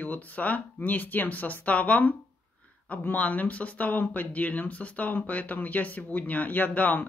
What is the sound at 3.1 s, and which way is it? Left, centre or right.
Speech, left.